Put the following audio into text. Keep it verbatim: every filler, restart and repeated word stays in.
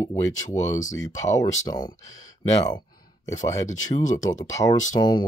Which was the Power Stone. Now, if I had to choose, I thought the Power Stone